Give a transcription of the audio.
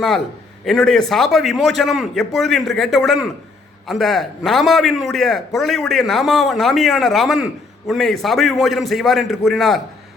என்னுடைய சாப விமோசனம் எப்பொழுது என்று கேட்டவுடன் அந்த நாமாவினுடைய பொருளையுடைய நாமியான ராமன் உன்னை சாப விமோசனம் செய்வார் என்று கூறினார்.